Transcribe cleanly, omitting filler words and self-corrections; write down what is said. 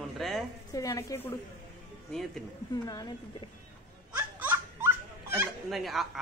பண்ற? சரி, எனக்கே கொடு. நீயே தின்னு. நானே திங்கிறேன். இந்தாங்க.